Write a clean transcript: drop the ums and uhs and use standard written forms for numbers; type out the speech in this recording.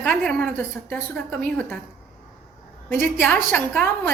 निर्माण होत असतात त्यासुद्धा कमी होतात. म्हणजे त्या शंका.